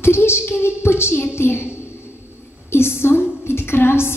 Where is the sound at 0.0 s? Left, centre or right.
Left.